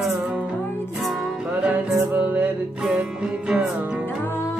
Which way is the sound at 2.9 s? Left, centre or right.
Centre.